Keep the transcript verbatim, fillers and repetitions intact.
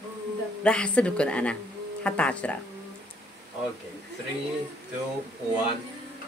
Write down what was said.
راح احسب لكم أنا حتى عشرة. Okay، ثلاثة، اثنين، واحد.